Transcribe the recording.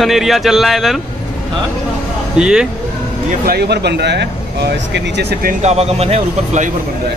Area चल रहा है इधर। हाँ, ये फ्लाईओवर बन रहा है और इसके नीचे से ट्रेन का आवागमन है और ऊपर फ्लाईओवर बन रहा है।